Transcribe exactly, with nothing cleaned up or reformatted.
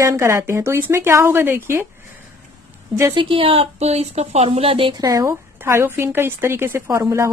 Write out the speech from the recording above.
कराते हैं। तो इसमें क्या होगा देखिए, जैसे कि आप इसका फॉर्मूला देख रहे हो, थायोफिन का इस तरीके से फॉर्मूला।